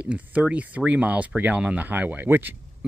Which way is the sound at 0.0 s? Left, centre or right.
Right.